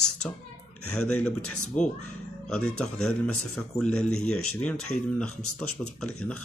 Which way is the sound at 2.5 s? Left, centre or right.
Centre.